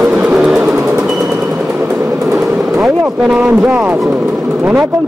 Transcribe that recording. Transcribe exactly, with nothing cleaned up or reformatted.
Ma io ho appena mangiato, non è con